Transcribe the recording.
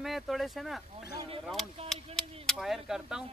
मैं थोड़े से ना राउंड फायर करता हूँ।